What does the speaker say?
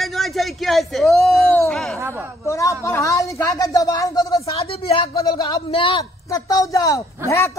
नहीं छै के है से। ओ तोरा पढ़ा लिखा के जवान कर देलको, शादी बियाह कर देलको, अब मैं कतौ जाओ, मैं।